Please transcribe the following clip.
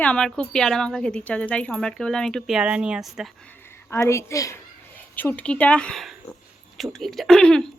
আমার খুব পেয়ারা মাখা খেতে ইচ্ছা হচ্ছে, তাই সম্রাটকে বললাম একটু পেয়ারা নিয়ে আসতে। আর এই ছুটকিটা।